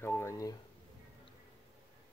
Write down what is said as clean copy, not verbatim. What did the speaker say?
Không là nhiêu?